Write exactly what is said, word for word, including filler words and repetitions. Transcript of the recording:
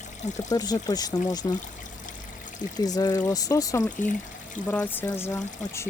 А тепер вже точно можна йти за пилососом і братися за очі.